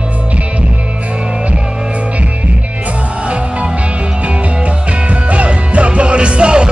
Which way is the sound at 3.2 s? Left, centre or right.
Right.